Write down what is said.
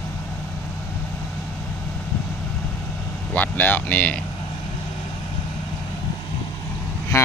วัดแล้วนี่